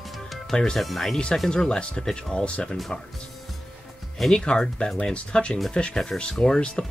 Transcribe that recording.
Players have 90 seconds or less to pitch all 7 cards. Any card that lands touching the fish catcher scores the